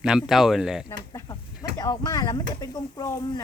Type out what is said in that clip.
น้ำเต้านั่นแหละ น้ำเต้ามันจะออกมาแล้วมันจะเป็นกลมๆนะ